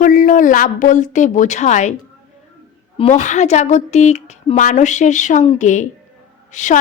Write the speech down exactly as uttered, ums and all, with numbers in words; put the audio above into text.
সাফল্য লাভ বলতে বোঝায় মহাজাগতিক মানসের সঙ্গে।